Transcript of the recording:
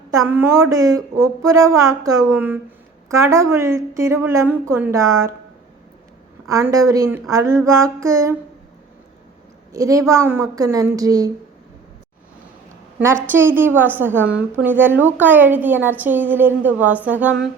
தம்மோடு ஒப்புரவாக்கவும் கடவுள் திருவுளம் கொண்டார். ஆண்டவரின் அருள்வாக்கு. இறைவா உமக்கு நன்றி. நற்செய்தி வாசகம். புனித லூக்கா எழுதிய நற்செய்தியிலிருந்து வாசகம்.